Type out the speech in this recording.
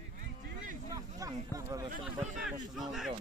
Nie wiem, kurwa, dlaczego Bartek poszedł na obronę.